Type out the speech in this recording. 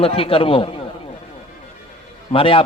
નથી કરવો. મારે આ.